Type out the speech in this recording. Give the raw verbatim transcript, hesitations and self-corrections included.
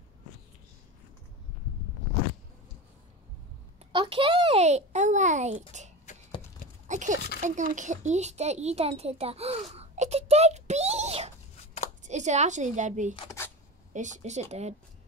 Okay, alright. Okay, I'm gonna kill you. That you done to that. It's a dead bee. Is it actually a dead bee? Is is it dead?